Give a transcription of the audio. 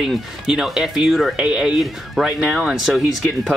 You know, FU'd or AA'd right now, and so he's getting